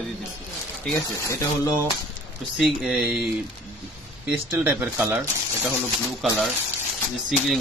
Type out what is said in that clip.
দিতেছি, ঠিক আছে। এটা হলো এই পেস্টেল টাইপের কালার, এটা হলো blue colour, sea green.